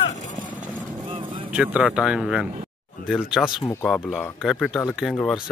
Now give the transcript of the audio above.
Chitra time win. दिलचस्प मुकाबला, capital king versus.